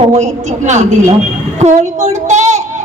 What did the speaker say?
Poetic വേദിയിലോ കോഴിക്കോടത്തെ.